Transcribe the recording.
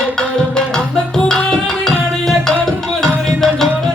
கரும்பு. அந்த குமாரனை நாடிய கரும்பு நவநீத சோர.